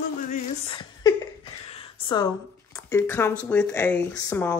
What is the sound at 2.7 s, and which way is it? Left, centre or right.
Speech, centre.